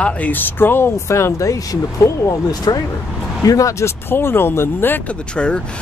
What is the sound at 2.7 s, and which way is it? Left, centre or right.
Speech, left.